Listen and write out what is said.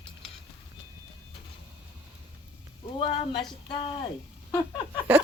우와, 맛있다.